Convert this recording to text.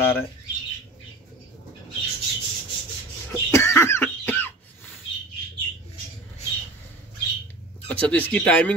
आ रहा है। अच्छा, तो इसकी टाइमिंग।